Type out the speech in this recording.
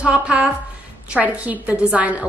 Top half, try to keep the design a